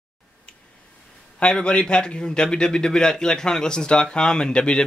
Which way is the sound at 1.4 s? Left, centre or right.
Left.